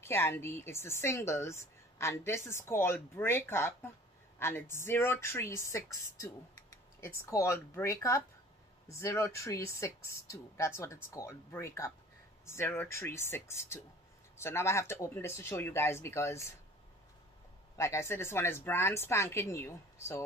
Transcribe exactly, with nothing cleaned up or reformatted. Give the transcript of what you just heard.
Candy. It's the singles, and this is called Break Up, and it's zero three six two. It's called Break Up zero three six two. That's what it's called, Break Up zero three six two. So now I have to open this to show you guys because, like I said, this one is brand spanking new. So